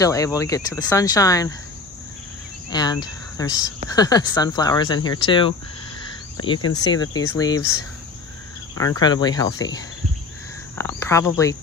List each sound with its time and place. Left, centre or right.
0.0 s speech: centre
2.7 s speech: centre
8.7 s speech: centre